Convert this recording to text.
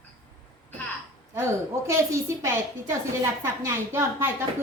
ค่ะ เออ โอเค 48 ที่เจ้าสิได้รับทรัพย์ใหญ่ ย้อนไพ่กลับคื